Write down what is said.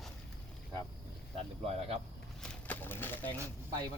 ครับตัดเรียบร้อยแล้วครับ ผมมันก็แต่งใบมัน